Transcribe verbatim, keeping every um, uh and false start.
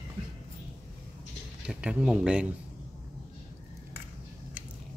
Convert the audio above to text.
Cá trắng mồng đen.